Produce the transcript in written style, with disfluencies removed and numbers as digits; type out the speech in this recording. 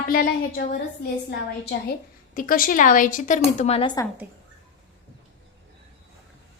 आपल्याला ह्याच्यावरच लेस लावायची आहे. ती कशी लावायची तर मी तुम्हाला सांगते.